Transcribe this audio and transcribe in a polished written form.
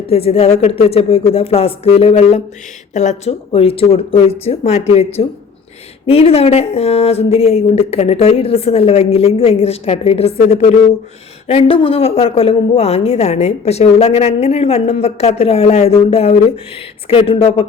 എടുത്ത് വെച്ചത്. അതൊക്കെ എടുത്ത് വെച്ചപ്പോഴേക്കും ഇതാ ഫ്ലാസ്കിൽ വെള്ളം തിളച്ചു ഒഴിച്ച് മാറ്റി വെച്ചു. നീലുതവിടെ സുന്ദരിയായി കൊണ്ട് നിൽക്കുകയാണ് കേട്ടോ. ഈ ഡ്രസ്സ് നല്ല ഭംഗിയില്ല, എനിക്ക് ഭയങ്കര ഇഷ്ടമാണ് കേട്ടോ ഈ ഡ്രസ്സ്. ഇതിപ്പോൾ ഒരു 2-3 കൊല്ലം മുമ്പ് വാങ്ങിയതാണ്. പക്ഷേ ഓളങ്ങനെ വണ്ണം വെക്കാത്ത ഒരാളായതുകൊണ്ട് ആ ഒരു സ്കേർട്ടും ടോപ്പൊക്കെ.